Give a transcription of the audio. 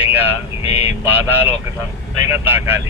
మీ పాదాలు ఒకసారైనా తాకాలి.